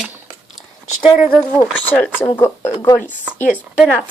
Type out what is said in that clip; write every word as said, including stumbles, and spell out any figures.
cztery do dwóch strzelcem go, goli jest Benatia.